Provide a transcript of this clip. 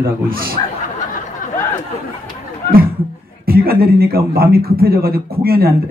라고. 이씨. 비가 내리니까 마음이 급해져가지고 공연이 안 돼.